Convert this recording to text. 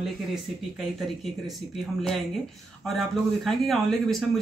आंवले की रेसिपी, कई तरीके की रेसिपी हम ले आएंगे और आप लोगों को दिखाएंगे कि आंवले के विषय में।